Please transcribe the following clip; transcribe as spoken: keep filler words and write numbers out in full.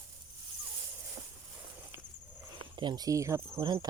แต้มสี่ครับหัวท่าน